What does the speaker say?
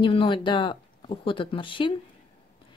Дневной, да, уход от морщин.